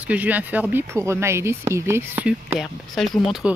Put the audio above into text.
Parce que j'ai eu un Furby pour Maëlys, il est superbe. Ça, je vous montrerai.